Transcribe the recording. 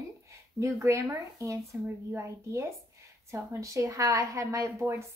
New grammar and some review ideas. So I'm going to show you how I had my board.